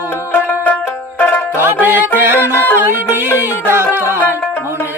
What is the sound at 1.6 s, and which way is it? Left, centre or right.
Music, right.